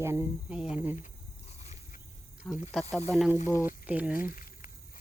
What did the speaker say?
Ayan, ayan. Ang tataba ng butil.